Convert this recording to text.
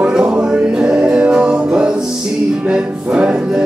Alle, aber sie, mein Freunde.